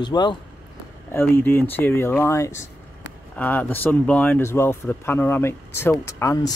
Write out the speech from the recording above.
As well, LED interior lights, the sunblind as well for the panoramic tilt and